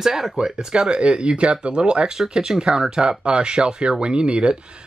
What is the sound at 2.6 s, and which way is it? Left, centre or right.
Speech, right.